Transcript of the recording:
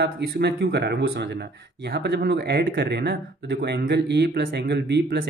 आप इसको मैं क्यों करा रहा हूँ वो समझना। यहाँ पर जब हम लोग ऐड कर रहे हैं ना, तो देखो angle A plus angle B plus।